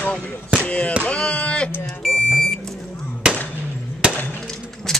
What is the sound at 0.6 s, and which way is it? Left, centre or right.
Speech, left.